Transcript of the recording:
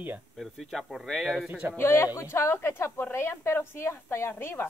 Pero sí chaporrea. Pero sí chaporrea. Yo he escuchado que chaporrean, pero sí hasta allá arriba.